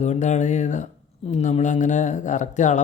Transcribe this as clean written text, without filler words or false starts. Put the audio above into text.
അതുകൊണ്ടാണ് നമ്മളങ്ങനെ കറക്റ്റ്.